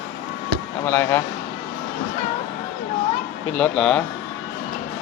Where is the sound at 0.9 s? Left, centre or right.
Centre.